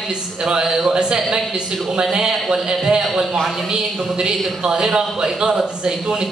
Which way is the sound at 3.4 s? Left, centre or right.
Centre.